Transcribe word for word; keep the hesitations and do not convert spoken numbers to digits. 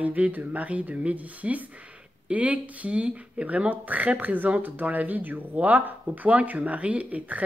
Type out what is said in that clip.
L'arrivée de Marie de Médicis et qui est vraiment très présente dans la vie du roi, au point que Marie est très